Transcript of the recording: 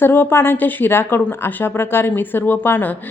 सर्व पानांच्या शिरा काढून अशा प्रकारे मी सर्व पानं.